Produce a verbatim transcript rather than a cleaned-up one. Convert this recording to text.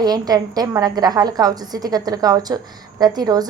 ఏంటంటే మన గ్రహాలు కావచ్చు, స్థితిగతులు కావచ్చు, ప్రతిరోజు.